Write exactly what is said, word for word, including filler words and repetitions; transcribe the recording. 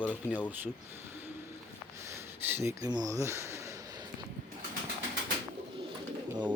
Arap'ın yavrusu. Sinekli mavi. Yavru.